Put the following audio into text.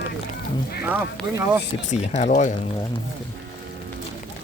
เอาเบิ่งเอา 14,500 อย่างนั้น